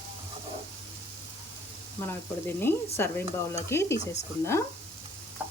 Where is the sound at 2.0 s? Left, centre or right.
Centre.